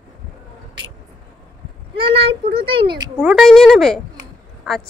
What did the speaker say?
না না, আমি পুরোটাই নেব। পুরোটাই নিয়ে নেবে? আচ্ছা।